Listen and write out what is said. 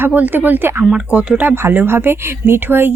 বলতে বলতে আমার কতটা ভালোভাবে বিট হয়ে।